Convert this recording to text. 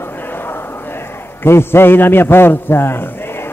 che sei la mia forza.